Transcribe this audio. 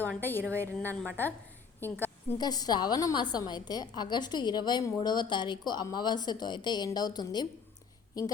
అంటే 22 అనమాట. ఇంకా శ్రావణ మాసం అయితే ఆగస్టు 23వ తారీఖు అమావాస్యతో అయితే ఎండ్ అవుతుంది. ఇంకా.